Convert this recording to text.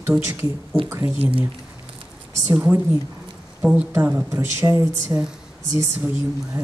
Точки України. Сьогодні Полтава прощається зі своїм героєм.